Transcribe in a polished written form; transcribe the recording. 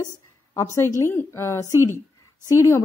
Upcycling CD. CD.